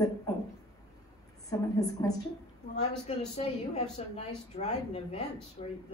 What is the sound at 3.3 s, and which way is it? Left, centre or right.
A woman's voice, left.